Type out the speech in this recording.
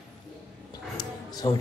So.